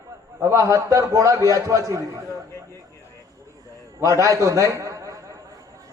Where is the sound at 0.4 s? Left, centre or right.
Right.